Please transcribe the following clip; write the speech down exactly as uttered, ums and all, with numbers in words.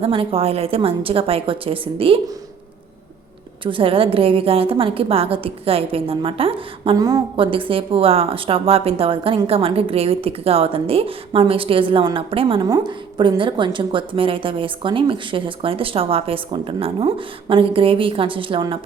మనకి ఆయిల్ అయితే మంచిగా పైకి వచ్చేసింది. చూసారు కదా, గ్రేవీగా అయితే మనకి బాగా థిక్గా అయిపోయింది అనమాట. మనము కొద్దిసేపు స్టవ్ ఆపిన తర్వాత కానీ ఇంకా మనకి గ్రేవీ థిక్గా అవుతుంది. మనం ఈ స్టేజ్లో ఉన్నప్పుడే మనము ఇప్పుడు ఇందులో కొంచెం కొత్తిమీర అయితే వేసుకొని మిక్స్ చేసేసుకొని అయితే స్టవ్ ఆపేసుకుంటున్నాను. మనకి గ్రేవీ కన్సిస్టెన్సీలో ఉన్నప్పుడు.